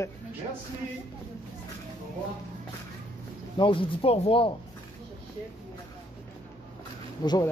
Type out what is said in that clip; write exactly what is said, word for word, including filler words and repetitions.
Merci. Au revoir. Non, je vous dis pas au revoir. Bonjour.